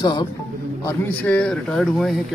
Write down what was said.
साहब आर्मी से रिटायर्ड हुए हैं।